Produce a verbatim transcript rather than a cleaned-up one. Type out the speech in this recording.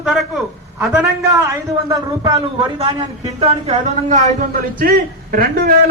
ధరకు అదనంగా ఐదు వందల రూపాయలు వరి ధాన్యానికి క్వింటానికి అదనంగా ఐదు వందలు ఇచ్చి రెండు వేల.